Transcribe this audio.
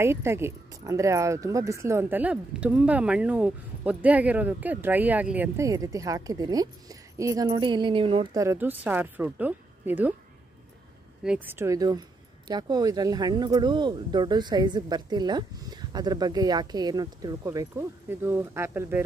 ಲೈಟಾಗಿ, ಅಂದರೆ ತುಂಬ ಬಿಸಿಲು ಅಂತಲ್ಲ, ತುಂಬ ಮಣ್ಣು ಒದ್ದೆ ಆಗಿರೋದಕ್ಕೆ ಡ್ರೈ ಆಗಲಿ ಅಂತ ಈ ರೀತಿ ಹಾಕಿದ್ದೀನಿ. ಈಗ ನೋಡಿ, ಇಲ್ಲಿ ನೀವು ನೋಡ್ತಾ ಇರೋದು ಸ್ಟಾರ್ ಫ್ರೂಟು ಇದು. ನೆಕ್ಸ್ಟು ಇದು ಯಾಕೋ ಇದರಲ್ಲಿ ಹಣ್ಣುಗಳು ದೊಡ್ಡ ಸೈಜಿಗೆ ಬರ್ತಿಲ್ಲ, ಅದ್ರ ಬಗ್ಗೆ ಯಾಕೆ ಏನು ಅಂತ ತಿಳ್ಕೊಬೇಕು. ಇದು ಆ್ಯಪಲ್.